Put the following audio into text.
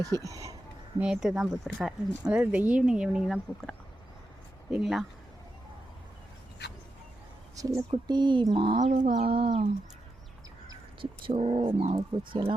நேற்று தான் பூத்துருக்கா. அதாவது இந்த ஈவினிங் தான் பூக்குறா. சரிங்களா? செல்லக்குட்டி மாவுவா? சுச்சோ, மாவு பூச்சியெல்லாம்.